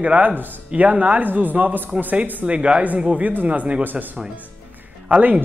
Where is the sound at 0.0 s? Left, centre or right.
Right.